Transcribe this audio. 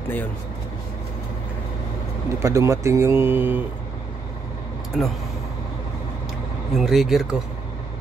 Na yun. Hindi pa dumating yung ano, yung rigger ko.